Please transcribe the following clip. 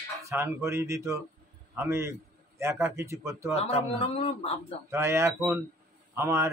স্নান করিয়ে দিত। আমি একা কিছু করতে পারতাম না। তাই এখন আমার।